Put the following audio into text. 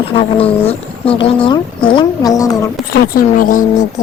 Follow பண்ணுவீங்க. இன்னைக்குள்ள நிறம் இளம் வெள்ளை நிறம். ராசி நண்பர்களே, இன்னைக்கு.